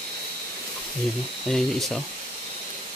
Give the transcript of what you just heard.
Ayun, oh. Ayan yung isa, oh.